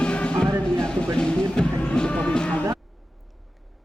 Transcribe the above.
ಆರನೆಯ ಹುಬ್ಬಳ್ಳಿ ತೀರ್ಥಹಳ್ಳಿ ಉಪವಿಭಾಗ.